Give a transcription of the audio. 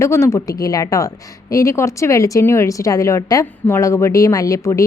കടുകൊന്നും പൊട്ടിക്കില്ല കേട്ടോ. ഇനി കുറച്ച് വെളിച്ചെണ്ണ ഒഴിച്ചിട്ട് അതിലോട്ട് മുളക് പൊടി, മല്ലിപ്പൊടി,